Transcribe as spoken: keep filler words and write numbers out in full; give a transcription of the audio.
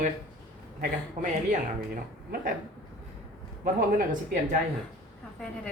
ให้กับพ่อแม่เลี้ยงเอาอย่างนี้เนาะมันแต่ ว่าฮอดมื้อนั้นก็สิเปลี่ยนใจหั่น หาแฟนให้